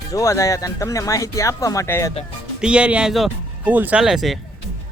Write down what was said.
જોવા જ આવ્યા હતા અને તમને માહિતી આપવા માટે આવ્યા હતા. તૈયારી અહીંયા જો ફૂલ ચાલે છે.